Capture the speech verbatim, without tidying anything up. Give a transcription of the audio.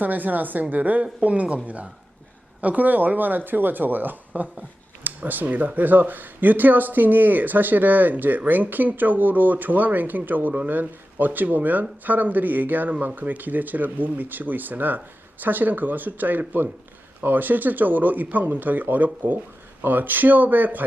인터내셔널 학생들을 뽑는 겁니다. 아, 그러니 얼마나 티오가 적어요. 맞습니다. 그래서 UT 어스틴이 사실은 이제 랭킹적으로, 종합 랭킹적으로는 어찌 보면 사람들이 얘기하는 만큼의 기대치를 못 미치고 있으나 사실은 그건 숫자일 뿐 어, 실질적으로 입학 문턱이 어렵고 어, 취업에